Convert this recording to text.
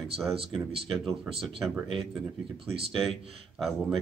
So that is going to be scheduled for September 8th, and if you could please stay, we'll make